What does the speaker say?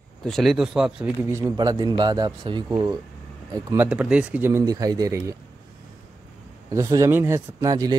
तो चलिए दोस्तों, आप सभी के बीच में बड़ा दिन बाद आप सभी को एक मध्य प्रदेश की ज़मीन दिखाई दे रही है। दोस्तों ज़मीन है सतना ज़िले।